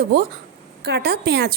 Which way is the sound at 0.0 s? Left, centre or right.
Right.